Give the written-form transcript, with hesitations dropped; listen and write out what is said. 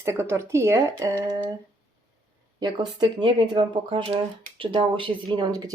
Z tego tortillę, jak ostygnie, więc Wam pokażę, czy dało się zwinąć gdzieś.